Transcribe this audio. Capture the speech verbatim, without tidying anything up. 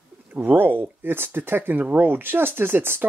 roll. It's detecting the roll just as it starts.